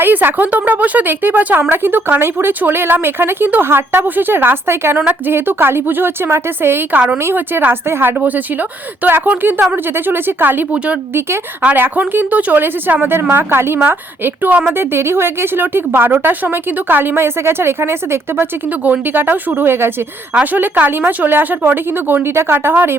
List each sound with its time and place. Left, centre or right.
0.0 s speech: right
11.6 s a woman's voice: right
20.4 s speech: right